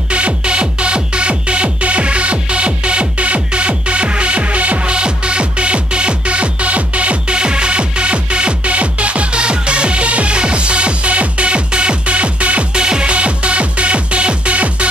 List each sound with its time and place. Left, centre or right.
0.1 s music: right